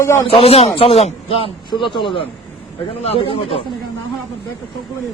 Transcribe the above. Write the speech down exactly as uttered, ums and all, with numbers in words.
চলে যান, চলে যান। যান, সোজা চলে যান। এখানে না ঢুকুন তো। না হয় আপনার ব্যাগটা সবগুলো নিয়ে।